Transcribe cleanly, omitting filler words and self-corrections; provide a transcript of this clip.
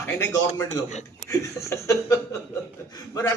ఆయనే గవర్నమెంట్ కాబట్టి. మరి.